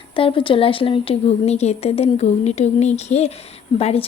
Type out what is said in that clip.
তারপর চলে আসলাম একটু ঘুগনি খেতে। দেন ঘুগনি টুগনি খেয়ে বাড়ি।